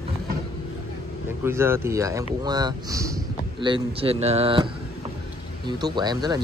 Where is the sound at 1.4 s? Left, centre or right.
Centre.